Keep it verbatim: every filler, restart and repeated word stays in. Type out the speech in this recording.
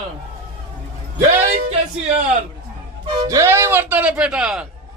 Jai KCR, Jai Wardhannapet.